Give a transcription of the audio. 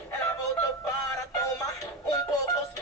Ela voltou para tomar um pouco.